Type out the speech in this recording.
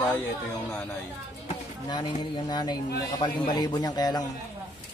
Ito yung nanay. Nanay, yung nanay, makapal din balahibo niyan, kaya lang.